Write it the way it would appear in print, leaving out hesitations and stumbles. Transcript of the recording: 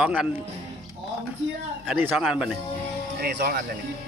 องอัน อันนี้สองอันบ่เนี่ย อันนี้สองอันเลยนี่